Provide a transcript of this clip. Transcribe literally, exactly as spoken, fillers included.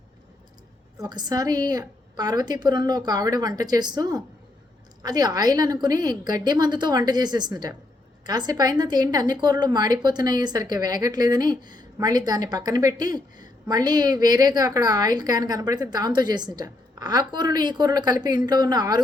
ఒకసారి పార్వతీపురంలో ఒక ఆవిడ వంట చేస్తూ అది ఆయిల్ అనుకుని గడ్డి మందుతో వంట చేసేసిందట. కాసేపు అయిన తర్వాత ఏంటి అన్ని కూరలు మాడిపోతున్నాయి, సరిగ్గా వేగట్లేదని మళ్ళీ దాన్ని పక్కన పెట్టి మళ్ళీ వేరేగా అక్కడ ఆయిల్ can కనపడితే దాంతో చేసిందట. ఆ కూరలు ఈ కూరలు కలిపి ఇంట్లో ఉన్న ఆరు.